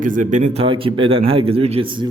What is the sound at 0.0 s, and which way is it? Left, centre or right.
A man's voice, right.